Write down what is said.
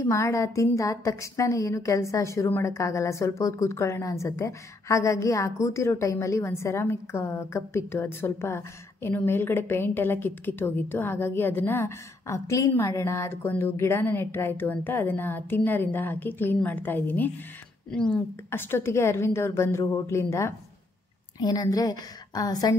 ತಿಂದಾದ ತಕ್ಷಣವೇ ಏನು ಕೆಲಸ ಶುರು ಮಾಡೋಕ್ಕಾಗಲ್ಲ, ಸ್ವಲ್ಪ ಹೊತ್ತು ಕೂತ್ಕೊಳ್ಳೋಣ ಅನಿಸುತ್ತೆ. ಹಾಗಾಗಿ ಆ ಕೂತಿರೋ ಟೈಮಲ್ಲಿ ಒಂದು ಸೆರಾಮಿಕ್ ಕಪ್ಪಿತ್ತು, ಅದು ಸ್ವಲ್ಪ ಏನು ಮೇಲ್ಗಡೆ ಪೇಂಟ್ ಎಲ್ಲ ಕಿತ್ತು ಕಿತ್ತು ಹೋಗಿತ್ತು. ಹಾಗಾಗಿ ಅದನ್ನು ಕ್ಲೀನ್ ಮಾಡೋಣ, ಅದಕ್ಕೊಂದು ಗಿಡನ ನೆಟ್ಟರಾಯಿತು ಅಂತ ಅದನ್ನು ತಿನ್ನರಿಂದ ಹಾಕಿ ಕ್ಲೀನ್ ಮಾಡ್ತಾಯಿದ್ದೀನಿ. ಅಷ್ಟೊತ್ತಿಗೆ ಅರವಿಂದ್ ಅವ್ರು ಬಂದರು ಹೋಟ್ಲಿಂದ. ಏನಂದರೆ ಸಂಡೇ.